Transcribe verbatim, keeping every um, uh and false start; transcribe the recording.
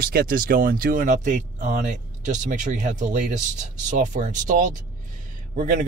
Get this going, do an update on it just to make sure you have the latest software installed. We're gonna